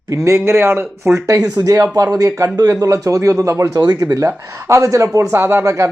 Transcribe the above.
പിന്നെ എങ്ങനെയാണ് full time Sujaya പാർവതിയെ കണ്ടു എന്നുള്ള ചോദ്യമൊന്നും നമ്മൾ ചോദിക്കുന്നില്ല. അത് ചിലപ്പോൾ സാധാരണക്കാരൻ.